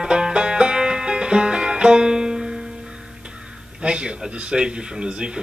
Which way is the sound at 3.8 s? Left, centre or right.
Right.